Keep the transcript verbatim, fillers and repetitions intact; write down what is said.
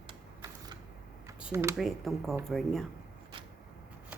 Siyempre, itong cover niya.